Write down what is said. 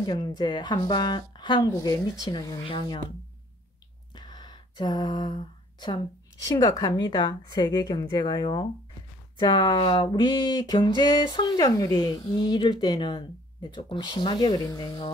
경제 한국에 미치는 영향. 자, 참 심각합니다. 세계 경제가요. 자, 우리 경제 성장률이 이럴 때는 조금 심하게 그랬네요.